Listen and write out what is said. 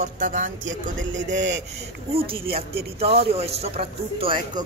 Porta avanti, ecco, delle idee utili al territorio e soprattutto, ecco,